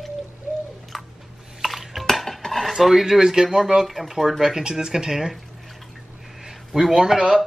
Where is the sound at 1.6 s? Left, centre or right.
Centre.